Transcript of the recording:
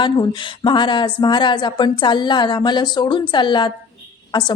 होऊन महाराज महाराज आपण चाललात, आम्हाला सोडून चाललात असं.